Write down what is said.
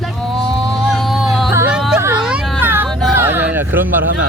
아니 아니야, 그런 말 하면.